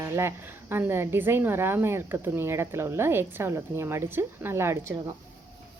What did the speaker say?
அந்த டிசைன் வராமல் இருக்க துணி இடத்துல உள்ள எக்ஸ்ட்ரா உள்ள துணியை மடித்து நல்லா அடிச்சிடணும்.